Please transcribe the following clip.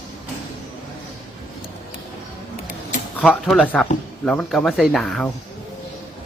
เคาะโทรศัพท์ แล้วมันก็มาใส่หน้าเฮา